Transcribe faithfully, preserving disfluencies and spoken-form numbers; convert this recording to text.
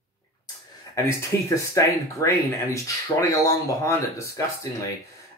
And his teeth are stained green, and he's trotting along behind it disgustingly.